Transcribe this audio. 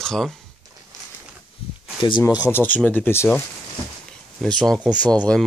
Quasiment 30 cm d'épaisseur. On est sur un confort vraiment.